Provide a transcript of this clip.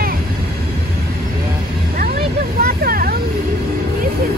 Yeah. Now we can watch our own YouTube.